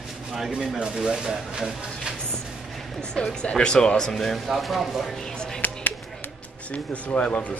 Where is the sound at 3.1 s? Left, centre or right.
Centre.